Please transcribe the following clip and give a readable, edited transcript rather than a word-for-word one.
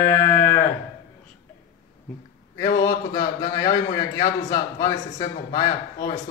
Evo ovako da najavimo Jagnjadu za 27. maja ove.